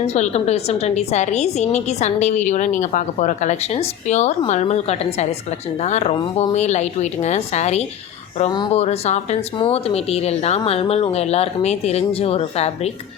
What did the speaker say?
Welcome to SM Trendy Sarees. இன்றைக்கி Sunday வீடியோவில் நீங்கள் பார்க்க போகிற collections pure mulmul cotton sarees collection தான். ரொம்பவுமே லைட் வெயிட்டுங்க. சாரீ ரொம்ப ஒரு soft and smooth material தான். மல்மல் உங்கள் எல்லாருக்குமே தெரிஞ்ச ஒரு ஃபேப்ரிக்.